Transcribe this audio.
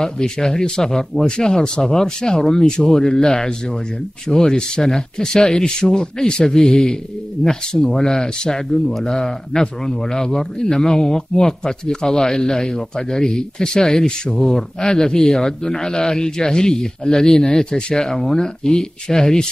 بشهر صفر. وشهر صفر شهر من شهور الله عز وجل، شهور السنة كسائر الشهور، ليس فيه نحس ولا سعد ولا نفع ولا ضر، إنما هو مؤقت بقضاء الله وقدره كسائر الشهور. هذا فيه رد على أهل الجاهلية الذين يتشاءمون في شهر.